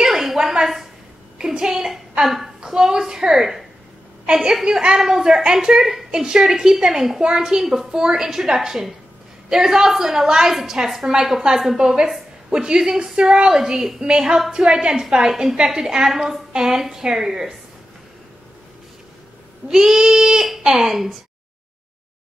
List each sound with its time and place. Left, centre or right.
0.0 s a sound: centre
1.4 s a sound: centre
1.7 s a woman's voice: centre
2.6 s a woman's voice: centre
4.6 s a woman's voice: centre
19.7 s a woman's voice: centre